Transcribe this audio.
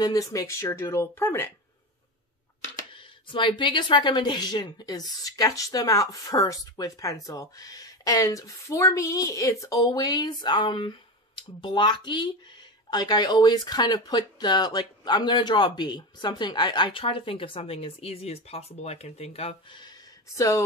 Then this makes your doodle permanent. So my biggest recommendation is sketch them out first with pencil. And for me, it's always blocky. Like I always kind of put the, like, I'm going to draw a bee. Something, I try to think of something as easy as possible I can think of. So